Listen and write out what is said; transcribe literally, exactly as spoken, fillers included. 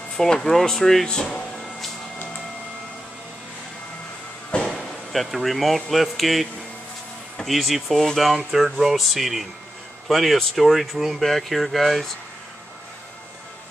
Full of groceries. Got the remote lift gate, easy fold down third row seating. Plenty of storage room back here, guys.